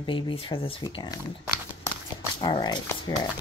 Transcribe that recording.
Babies for this weekend. All right, Spirit.